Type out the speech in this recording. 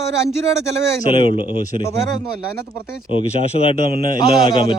ഒരു 5 രൂപയുടെ ചെലവേ. ചെലവേ ഉള്ളൂ. ഓ ശരി. വേറെ ഒന്നുമല്ല അതിനകത്ത് പ്രത്യേകിച്ച്. ഓക്കെ, ശാശ്വതമായിട്ട് നമ്മൾ ഇല്ലാതാക്കാൻ പറ്റും.